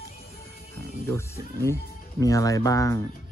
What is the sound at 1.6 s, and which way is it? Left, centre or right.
Speech, centre.